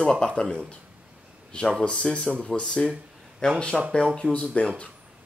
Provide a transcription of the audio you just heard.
Apartamento. Já você sendo você é um chapéu que uso dentro.